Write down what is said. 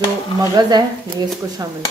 जो मगज़ है ये इसको शामिल।